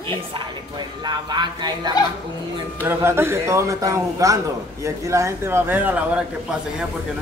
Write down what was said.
Y sale, pues la vaca es la más común en Pero fíjate que todos me están juzgando. Y aquí la gente va a ver a la hora que pasen ella porque no.